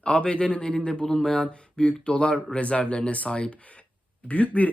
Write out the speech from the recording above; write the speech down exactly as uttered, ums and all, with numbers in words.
A B D'nin elinde bulunmayan büyük dolar rezervlerine sahip büyük bir